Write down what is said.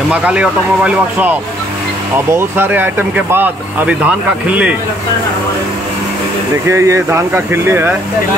माँ काली automobile workshop और बहुत सारे आइटम के बाद अभी धान का खिल्ली, देखिए ये धान का खिल्ली है।